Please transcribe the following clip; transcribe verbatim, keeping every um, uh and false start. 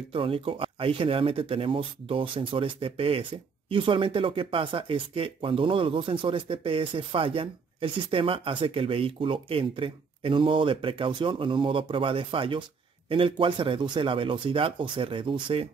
Electrónico. Ahí generalmente tenemos dos sensores T P S y usualmente lo que pasa es que cuando uno de los dos sensores T P S fallan, el sistema hace que el vehículo entre en un modo de precaución o en un modo a prueba de fallos, en el cual se reduce la velocidad o se reduce